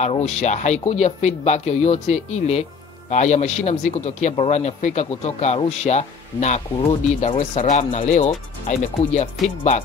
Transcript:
Arusha. Haikuja feedback yoyote ile ya mashine ya muziki kutokea barani Afrika kutoka Arusha na kurudi Dar es Salaam, na leo imekuja feedback.